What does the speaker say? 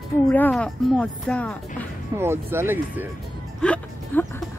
পুৰা মজা। মজা লাগিছে।